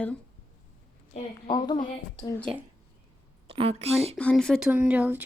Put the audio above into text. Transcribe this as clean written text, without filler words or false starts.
Evet. Oldu mu? Hanife Tunca. Alkış. Hanife Tuncel.